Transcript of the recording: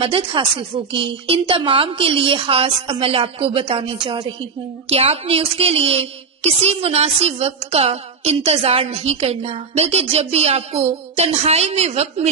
मदद हासिल होगी। इन तमाम के लिए खास अमल आपको बताने जा रही हूँ कि आपने उसके लिए किसी मुनासिब वक्त का इंतजार नहीं करना, बल्कि जब भी आपको तन्हाई में वक्त।